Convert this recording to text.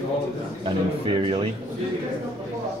and inferiorly.